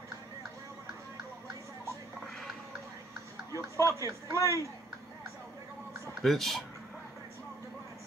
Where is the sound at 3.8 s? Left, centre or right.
Left.